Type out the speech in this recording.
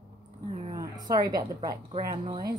Alright, sorry about the background noise.